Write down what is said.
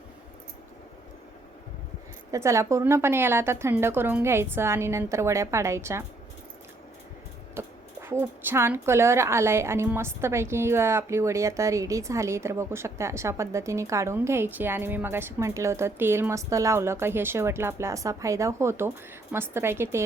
तर चला पूर्णपणे याला आता थंड करून घ्यायचं आणि नंतर वड्या पाडायच्या. तर खूप छान कलर आलाय आणि मस्तपैकी आपली वडी आता रेडी झाली. तर बघू शकता अशा पद्धतीने काढून घ्यायची. आणि मी मगाशी म्हटलं होतं तेल मस्त लावलं का हे शेवटला आपला असा फायदा होतो, मस्तपैकी तेल.